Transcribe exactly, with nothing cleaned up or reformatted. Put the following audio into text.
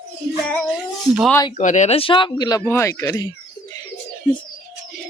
ভয় করে এরা, সবগুলো ভয় করে।